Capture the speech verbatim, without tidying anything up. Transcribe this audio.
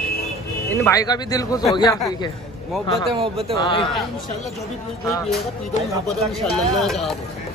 इन भाई का भी दिल खुश हो गया। ठीक है, मोहब्बत है, मोहब्बत है। इंशाअल्लाह जो भी कोई पिएगा पीते मोहब्बत है इंशाअल्लाह।